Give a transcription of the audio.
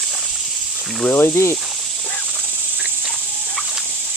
Really deep.